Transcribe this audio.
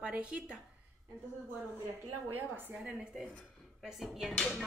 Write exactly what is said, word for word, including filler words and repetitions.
Parejita. Entonces, bueno, mira, aquí la voy a vaciar en este recipiente.